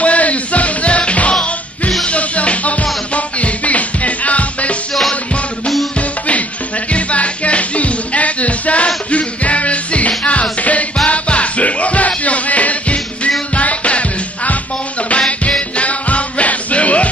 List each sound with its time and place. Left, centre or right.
0.0 s music: left
5.9 s music: left